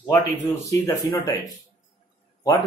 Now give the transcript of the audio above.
What if you see the phenotypes? What